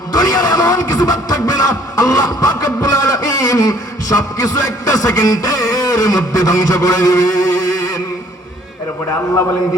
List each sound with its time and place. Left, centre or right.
0.1 s speech: left